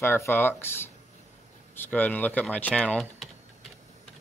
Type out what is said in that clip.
Firefox. Just go ahead and look up my channel.